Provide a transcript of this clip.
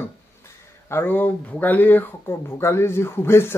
আৰু ভোগালীৰ যি শুভেচ্ছা।